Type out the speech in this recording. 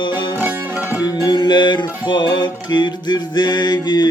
Ünlüler fakirdir değil.